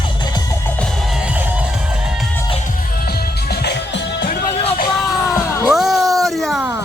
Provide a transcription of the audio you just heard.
Morya.